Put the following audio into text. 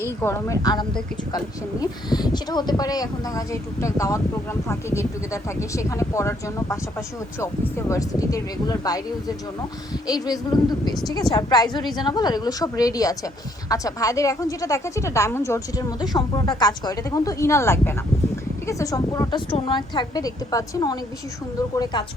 এই গরমের আরামদায়ক কিছু কালেকশন নিয়ে। সেটা হতে পারে এখন দেখা যায় টুকটাক দাওয়াত প্রোগ্রাম থাকে, গেট টুগেদার থাকে, সেখানে পরার জন্য, পাশাপাশি হচ্ছে অফিসে, ভার্সিটিতে রেগুলার বাইরে ইউজের জন্য এই ড্রেসগুলো কিন্তু বেস্ট, ঠিক আছে? আর প্রাইসও রিজনেবল, আর এগুলো সব রেডি আছে। আচ্ছা, ভাইদের এখন যেটা দেখাচ্ছি এটা ডায়মন্ড জর্জেটের মধ্যে সম্পূর্ণটা কাজ করে। এটাতে কিন্তু ইনার লাগবে না, ঠিক আছে? সম্পূর্ণটা স্টোন ওয়ার্ক থাকবে, দেখতে পাচ্ছেন অনেক বেশি সুন্দর করে কাজ।